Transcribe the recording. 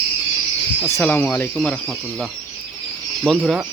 আসসালামু আলাইকুম রহমতুল্লাহ। বন্ধুরা,